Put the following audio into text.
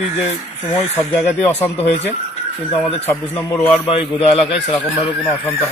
যে সময় সব জায়গাতেই অশান্ত হয়েছে, কিন্তু আমাদের 26 নম্বর ওয়ার্ড বা এই গোদা এলাকায় সেরকমভাবে কোনো অশান্ত।